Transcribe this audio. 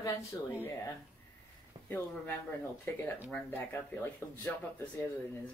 Eventually, yeah. He'll remember and he'll pick it up and run back up here. Like he'll jump up the stairs with it in his